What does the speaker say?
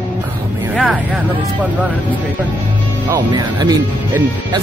Oh, man. Yeah, no, they spun running. It was great. Oh, man. I mean, and as